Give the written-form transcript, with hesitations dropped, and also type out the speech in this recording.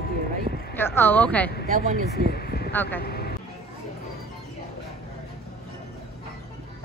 Here, right? Oh, okay. That one is new. Okay.